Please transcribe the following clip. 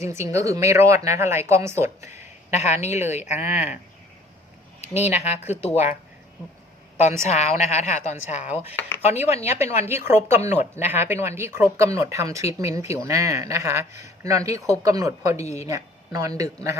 จริง ๆ ก็คือไม่รอดนะถ้าไลฟ์กล้องสด นะคะ นี่เลย นี่นะคะ คือตัว ตอนเช้านะคะทาตอนเช้า คราวนี้วันนี้เป็นวันที่ครบกำหนดนะคะ เป็นวันที่ครบกำหนดทำทรีทเมนต์ผิวหน้านะคะ นอนที่ครบกำหนดพอดีเนี่ย นอนดึกนะคะ